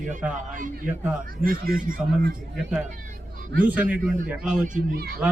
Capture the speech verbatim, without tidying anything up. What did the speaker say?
ఈ యొక్క ఈ యొక్క ఇన్వెస్టిగేషన్ సంబంధించి ఈ యొక్క న్యూస్ అనేటువంటిది ఎట్లా వచ్చింది, ఎలా.